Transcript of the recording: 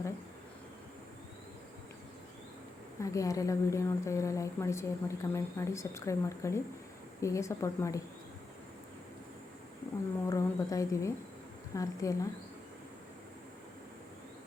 ಹಾಗೆ ಯಾರೆಲ್ಲ ವೀಡಿಯೋ ನೋಡ್ತಾ ಇದ್ದೀರಾ, ಲೈಕ್ ಮಾಡಿ, ಶೇರ್ ಮಾಡಿ, ಕಮೆಂಟ್ ಮಾಡಿ, ಸಬ್ಸ್ಕ್ರೈಬ್ ಮಾಡ್ಕೊಳ್ಳಿ. ಹೀಗೆ ಸಪೋರ್ಟ್ ಮಾಡಿ. ಒಂದು 3 ರೌಂಡ್ ಬರ್ತಾಯಿದ್ದೀವಿ ಆರತಿ ಎಲ್ಲ.